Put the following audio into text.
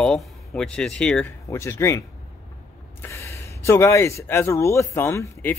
which is here, which is green. So guys, as a rule of thumb, if